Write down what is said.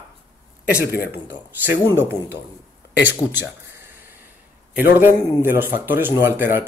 Es el primer punto. Segundo punto, escucha. El orden de los factores no altera el